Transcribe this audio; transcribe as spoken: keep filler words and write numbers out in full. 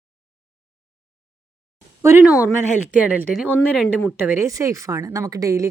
ഒരു normal healthy അഡൽട്ടിന് ഒന്ന് രണ്ട് മുട്ട വരെ സേഫാണ്. നമുക്ക് ഡെയിലി.